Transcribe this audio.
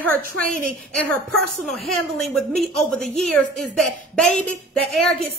Her training and her personal handling with me over the years is that, baby, the air gets